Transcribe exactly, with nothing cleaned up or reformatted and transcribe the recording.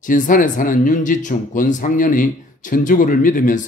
진산에 사는 윤지충, 권상연이 천주교를 믿으면서.